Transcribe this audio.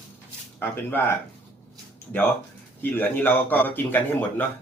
เอาเป็นว่า เดี๋ยวที่เหลือนี่เราก็กินกันให้หมดเนาะ